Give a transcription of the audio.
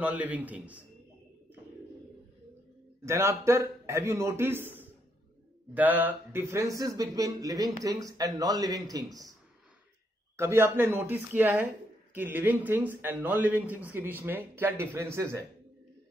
Non-living things. Then after, have you noticed the differences between living things and non-living things? कभी आपने notice किया है कि living things and non living things के बीच में क्या differences है?